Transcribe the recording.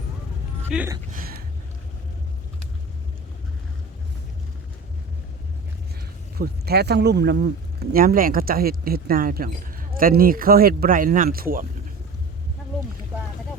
ພຸ້ນ แถวทางลุ่มนำ ยามแล้งเขาเจ้าเฮ็ดนาพี่น้อง แต่นี่เขาเฮ็ดบ่ได้ น้ำท่วม ทางลุ่มเขาเจ้า